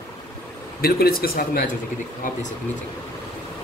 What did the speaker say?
बिल्कुल इसके साथ मैच हो जाएगी। देखो आप देख सकते हैं नीचे।